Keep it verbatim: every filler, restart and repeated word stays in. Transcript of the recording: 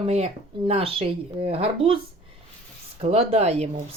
Ми наш гарбуз складаємо.